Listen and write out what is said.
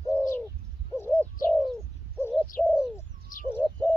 (no speech)